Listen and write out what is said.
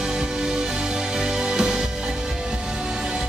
(no speech)